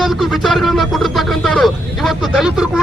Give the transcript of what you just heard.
ವಿಚಾರಗಳನ್ನ ಕೊಟ್ಟಿರ್ತಕ್ಕಂಥವ್ರು. ಇವತ್ತು ದಲಿತರು ಕೂಡ.